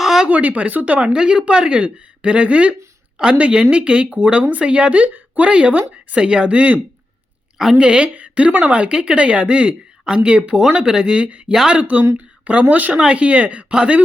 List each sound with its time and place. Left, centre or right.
0.0 s a sound: centre
0.3 s speech: right
0.9 s a woman's voice: centre
13.0 s a woman's voice: right